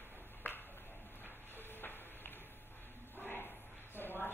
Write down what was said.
Okay. All right, so watch.